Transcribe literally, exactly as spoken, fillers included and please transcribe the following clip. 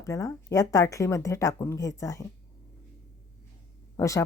आपल्याला या ताटलीमध्ये टाकून घ्यायचं आहे. अशा.